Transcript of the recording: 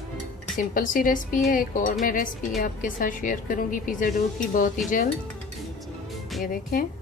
Simple सी recipe है। एक और मैं रेसिपी आपके साथ शेयर करूंगी पिज़्ज़ा डो की बहुत ही जल्द। ये देखें।